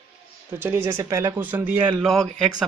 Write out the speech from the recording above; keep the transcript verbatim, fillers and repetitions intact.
तो चलिए, जैसे पहला क्वेश्चन दिया है log x।